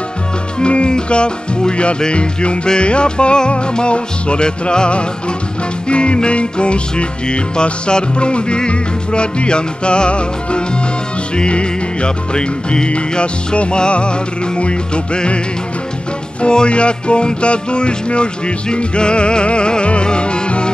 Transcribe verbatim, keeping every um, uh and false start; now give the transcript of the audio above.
Nunca fui além de um beabá mal soletrado e nem consegui passar por um livro adiantado. Se aprendi a somar muito bem, foi a conta dos meus desenganos.